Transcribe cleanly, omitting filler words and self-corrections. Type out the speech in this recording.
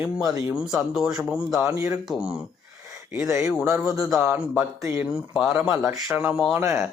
நிம்மதியும் சந்தோஷமும் தான் இருக்கும். இதை உணர்வதுதான் பக்தியின் பரம லட்சணமான.